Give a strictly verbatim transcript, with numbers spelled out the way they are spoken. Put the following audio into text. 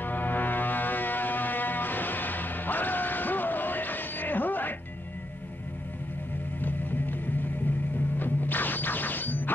(no speech)